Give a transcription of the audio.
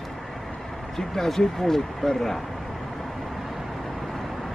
Sitten nämä sipulit perään.